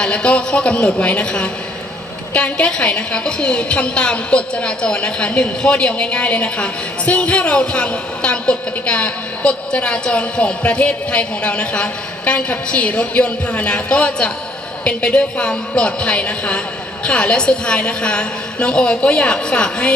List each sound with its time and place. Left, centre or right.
0.0 s a woman's voice: centre